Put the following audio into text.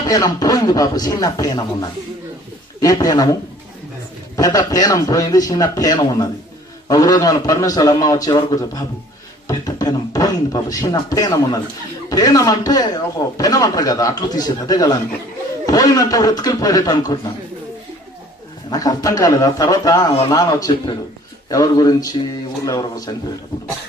పేనం పోయింది బాబు, చిన్న పేనం ఉన్నది. ఏ పేనము? పెద్ద పేనం పోయింది, చిన్న పేనం ఉన్నది. ఒకరోజు మన పరమేశ్వర అమ్మ వచ్చే వరకు, బాబు పెద్ద పేనం పోయింది బాబు, చిన్న పేనం ఉన్నది. పేనం అంటే ఓహో పెనం అంటారు కదా, అట్లు తీసేది అదే కదా అనుకో. పోయినట్టు వెతుకులు పోయేటట్టు అనుకుంటున్నాను. నాకు అర్థం కాలేదు. ఆ తర్వాత వాళ్ళ నాన్న వచ్చి చెప్పాడు, ఎవరి గురించి ఊర్లో ఎవరో చనిపోయారు అప్పుడు.